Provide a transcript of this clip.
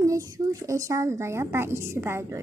Şu eşyaları da yap. Ben ikisi.